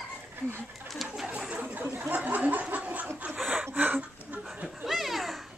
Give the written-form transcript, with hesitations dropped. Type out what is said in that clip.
Where?